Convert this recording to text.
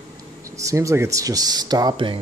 It seems like it's just stopping.